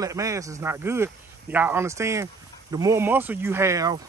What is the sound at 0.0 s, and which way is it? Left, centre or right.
Speech, centre.